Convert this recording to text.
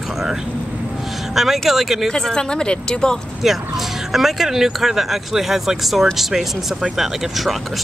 Car. I might get like a new car. Because it's unlimited. Do both. Yeah. I might get a new car that actually has like storage space and stuff like that, like a truck or